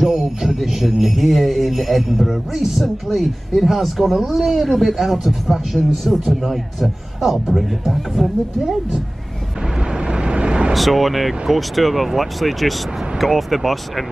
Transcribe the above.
Old tradition here in Edinburgh. Recently, it has gone a little bit out of fashion, so tonight I'll bring it back from the dead. So on a ghost tour, we've literally just got off the bus and